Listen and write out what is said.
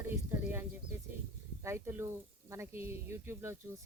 ఇస్తుంది అని చెప్పేసి రైతులు మనకి యూట్యూబ్లో చూసి.